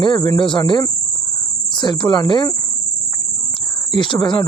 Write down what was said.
Windows అండి, సెల్ఫులు అండి. East facing.